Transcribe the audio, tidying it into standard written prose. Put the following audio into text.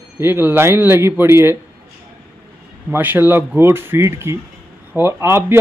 एक लाइन लगी पड़ी है माशाल्लाह गोट फीड की। और आप भी।